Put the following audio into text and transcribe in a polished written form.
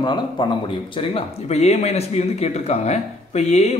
நம்மளால் பண்ண முடியும். சரிங்களா? இப்போ ஏ மைனஸ் பி வந்து கேட்டிருக்காங்க. இப்போ ஏ